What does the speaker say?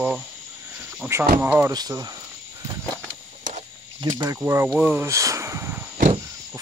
I'm trying my hardest to get back where I was.